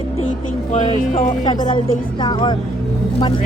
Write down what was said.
Taping for several days na or months.